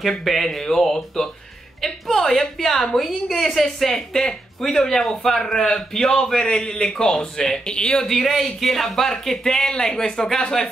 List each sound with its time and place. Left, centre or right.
0.0 s a woman's voice: centre; by 8.0 s left
8.0 s a woman's voice: centre